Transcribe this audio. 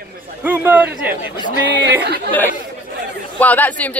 Who murdered him? It was me. Wow, that zoomed in.